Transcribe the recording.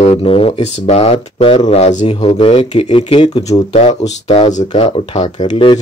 दोनों इस बात पर राजी हो गए कि एक एक जूता उस्ताद का उठाकर ले।